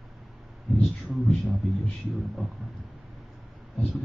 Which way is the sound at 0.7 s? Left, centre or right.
Centre.